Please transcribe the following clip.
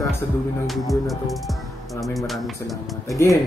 Sa dulo ng video na to, maraming maraming salamat. Again,